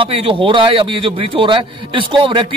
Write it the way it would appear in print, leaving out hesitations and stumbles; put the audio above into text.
पे जो हो रहा है, अभी ये जो ब्रीच हो रहा है, इसको अब।